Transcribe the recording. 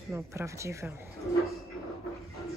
No, prawdziwe.